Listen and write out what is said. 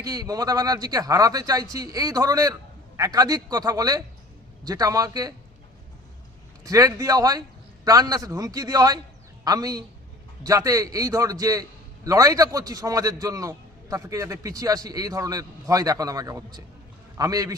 কি মমতা ব্যানার্জিকে হারাতে চাইছি, এই ধরনের একাধিক কথা বলে, যেটা আমাকে থ্রেট দেওয়া হয়, প্রাণনাশের হুমকি দেওয়া হয়। আমি যাতে এই যে লড়াইটা করছি সমাজের জন্য, তা থেকে যাতে পিছিয়ে আসি, এই ধরনের ভয় দেখানো আমাকে হচ্ছে। আমি এই